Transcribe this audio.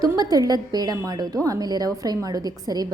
ತುಂಬ ತೆಳ್ಳಗೆ ಬೇಡ ಮಾಡೋದು, ಆಮೇಲೆ ರವೆ ಫ್ರೈ ಮಾಡೋದಕ್ಕೆ ಸರಿ.